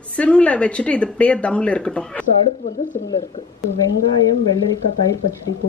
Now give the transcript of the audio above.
சிம்ல வச்சுட்டு இது அப்படியே தம்ல இருக்கட்டும். ஸோ அடுப்பு வந்து சிம்ல இருக்கு. வெங்காயம் வெள்ளரிக்காய் தயிர் பச்சடி.